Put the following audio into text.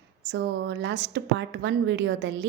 So last part 1 ವಿಡಿಯೋದಲ್ಲಿ.